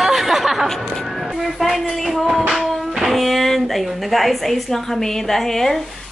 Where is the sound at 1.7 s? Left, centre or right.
Centre.